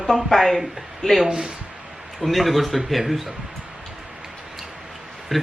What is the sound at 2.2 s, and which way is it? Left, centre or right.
Speech, centre.